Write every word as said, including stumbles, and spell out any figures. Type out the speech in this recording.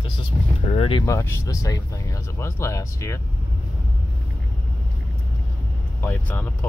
This is pretty much the same thing as it was last year. Lights on the pole.